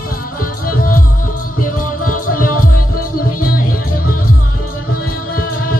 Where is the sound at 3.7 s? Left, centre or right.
Left.